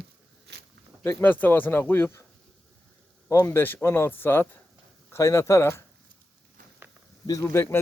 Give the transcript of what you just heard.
Pekmez tavasına koyup 15-16 saat kaynatarak biz bu pekmez.